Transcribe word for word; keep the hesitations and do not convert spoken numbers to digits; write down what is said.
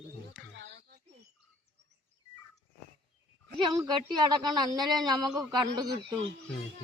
അങ്ങ് കെട്ടി അടക്കണം, എന്നാലേ നമുക്ക് കണ്ടു കിട്ടും.